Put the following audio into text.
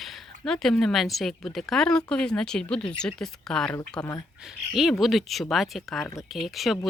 Ну, тим не менше, як буде карликові, значить, будуть жити з карликами. І будуть чубаті карлики. Якщо буде